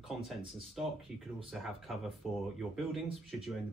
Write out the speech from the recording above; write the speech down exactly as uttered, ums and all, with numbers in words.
Contents and stock. You could also have cover for your buildings, should you own the